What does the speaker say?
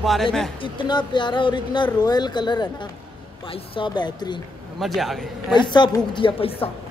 बारे में। इतना प्यारा और इतना रॉयल कलर है ना भाई साहब, बेहतरीन, मजे आ गए, पैसा फूक दिया पैसा।